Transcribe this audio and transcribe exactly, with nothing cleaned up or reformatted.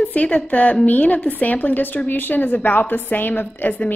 See that the mean of the sampling distribution is about the same as the mean.